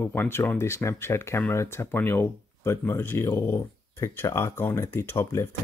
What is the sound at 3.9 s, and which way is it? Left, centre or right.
Speech, left.